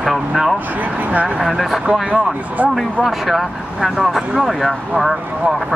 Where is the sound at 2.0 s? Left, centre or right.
Right.